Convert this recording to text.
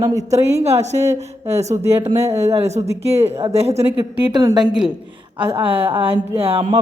ഇത്രയും കാശ് സുധിയേട്ടന്, സുധിക്ക് അദ്ദേഹത്തിന് കിട്ടിയിട്ടുണ്ടെങ്കിൽ അമ്മ.